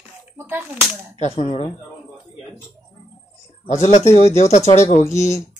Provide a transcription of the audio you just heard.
म काठमाडौँबाट। काठमाडौँबाट। हजुरलाई चाहिँ यो देउता चढेको हो कि?